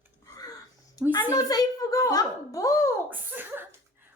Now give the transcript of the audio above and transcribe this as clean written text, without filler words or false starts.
We Ano sa Ifugao ang books?